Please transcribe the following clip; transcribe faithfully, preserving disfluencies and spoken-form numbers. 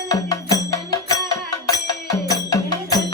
சந்தன காத்து.